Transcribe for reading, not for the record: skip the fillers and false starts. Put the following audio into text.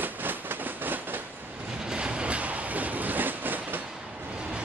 (no speech)